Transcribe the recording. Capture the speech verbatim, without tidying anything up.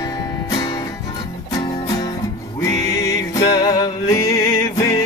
We shall live.